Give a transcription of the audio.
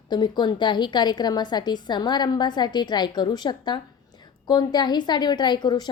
तुम्ही कोणत्याही कार्यक्रमासाठी, समारंभासाठी ट्राय करू शकता, कोणत्याही साडीवर ट्राय करू शकता.